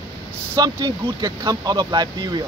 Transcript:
Something good can come out of Liberia.